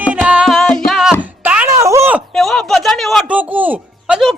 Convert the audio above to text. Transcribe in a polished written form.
રાયા. તાણે હું એવો ભજન એવો ઠોકું હજુ.